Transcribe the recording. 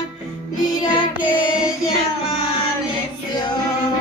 Mira que ya amaneció.